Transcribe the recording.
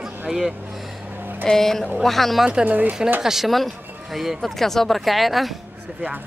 Haye. Waxaan maanta nadiifinay qashiman. Haye. Dadkaa soo barkaceen ah. Si fiican.